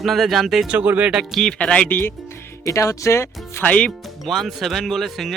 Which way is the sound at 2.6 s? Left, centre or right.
Left.